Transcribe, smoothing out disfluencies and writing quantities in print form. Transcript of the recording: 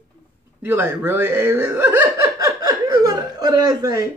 You're like, really, Amy? What did I say?